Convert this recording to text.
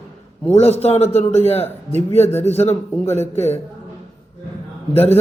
மூலஸ்தானத்தினுடைய திவ்ய தரிசனம் உங்களுக்கு.